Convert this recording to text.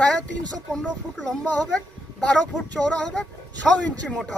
প্রায় 315 ফুট লম্বা হবে, 12 ফুট চওড়া হবে, 6 ইঞ্চি মোটা।